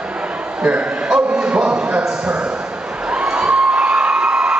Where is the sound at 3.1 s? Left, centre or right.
Centre.